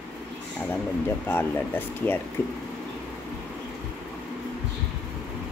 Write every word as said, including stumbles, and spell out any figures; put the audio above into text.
அதான் கொஞ்சம் காலில் டஸ்டியாக இருக்குது.